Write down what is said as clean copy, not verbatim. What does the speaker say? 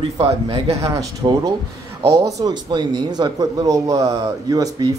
35 megahash total. I'll also explain these. I put little USB